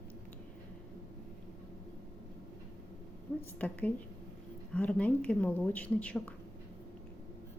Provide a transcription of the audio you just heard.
Ось такий гарненький молочничок.